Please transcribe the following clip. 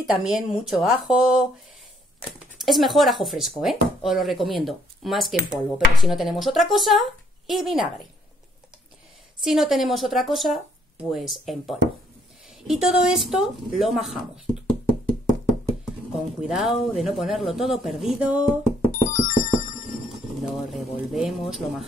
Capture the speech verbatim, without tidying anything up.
También mucho ajo. Es mejor ajo fresco, ¿eh? Os lo recomiendo, más que en polvo. Pero si no tenemos otra cosa, y vinagre. Si no tenemos otra cosa, pues en polvo. Y todo esto lo majamos. Con cuidado de no ponerlo todo perdido. Lo revolvemos, lo majamos.